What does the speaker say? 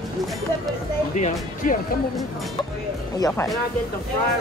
Dion, Keon, come over here. Yeah, okay. Can I get the fries?